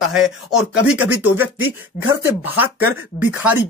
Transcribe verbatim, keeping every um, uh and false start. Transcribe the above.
है और कभी कभी तो व्यक्ति घर से भागकर भिखारी।